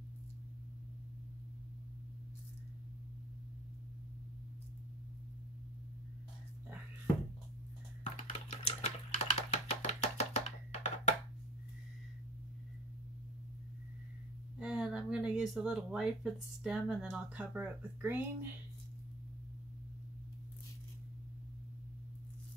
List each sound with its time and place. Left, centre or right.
8.0 s typewriter: left
14.6 s a sound: centre
16.6 s speech: centre